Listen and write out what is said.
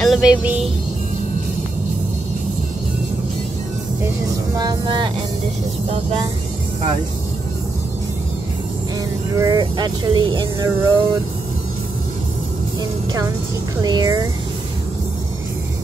Hello, baby. This is Mama and this is Papa. Hi. And we're actually in the road in County Clare.